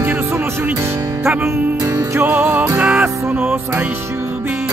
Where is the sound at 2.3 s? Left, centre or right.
Right.